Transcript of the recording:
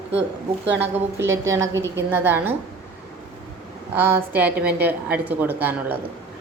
Book കണക്ക് booklet കണക്ക് ഇരിക്കുന്നതാണ് ആ സ്റ്റേറ്റ്മെൻറ്റ് അടിച്ചു കൊടുക്കാനുള്ളത്.